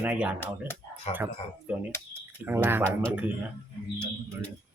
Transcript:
ณญาณเอาเด้อ ครับ ครับ ตัวนี้ ข้างล่าง ฝันเมื่อคืนนะ